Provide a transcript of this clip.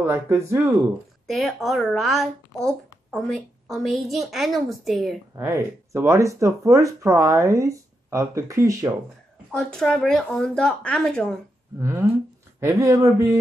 Like a zoo. There are a lot of amazing animals there. Right. So what is the first prize of the quiz show? A travel on the Amazon. Have you ever been